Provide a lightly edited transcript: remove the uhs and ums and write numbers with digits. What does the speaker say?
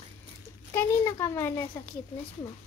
Kanino ka mana sa cuteness mo?